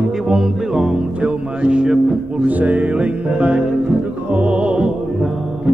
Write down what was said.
It won't be long till my ship will be sailing back to Kona.